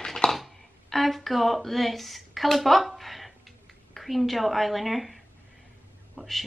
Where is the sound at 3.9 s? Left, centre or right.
Centre.